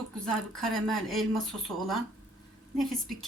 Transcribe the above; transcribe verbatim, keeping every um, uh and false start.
Çok güzel bir karamel elma sosu olan nefis bir